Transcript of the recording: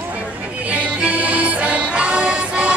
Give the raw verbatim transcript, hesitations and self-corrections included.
In diesem Haus.